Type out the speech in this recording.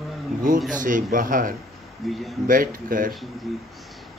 Booth से बाहर बैठकर।